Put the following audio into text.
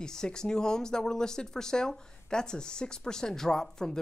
Six new homes that were listed for sale. That's a 6% drop from the